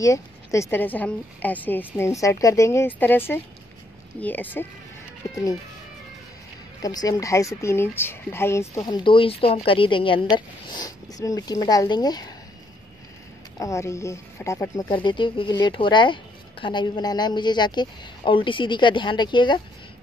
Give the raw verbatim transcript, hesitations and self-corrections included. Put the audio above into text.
ये तो इस तरह से हम ऐसे इसमें इंसर्ट कर देंगे, इस तरह से, ये ऐसे इतनी कम से कम ढाई से तीन इंच, ढाई इंच तो हम, दो इंच तो हम कर ही देंगे अंदर, इसमें मिट्टी में डाल देंगे। और ये फटाफट मैं कर देती हूँ क्योंकि लेट हो रहा है, खाना भी बनाना है मुझे जाके। और उल्टी सीधी का ध्यान रखिएगा।